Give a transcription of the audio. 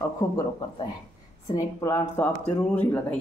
और खूब ग्रो करता है। स्नेक प्लांट तो आप ज़रूर ही लगाइए।